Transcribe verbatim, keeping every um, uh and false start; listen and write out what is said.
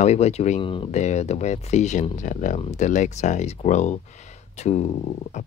However, during the, the wet season, um, the lake size grow to up.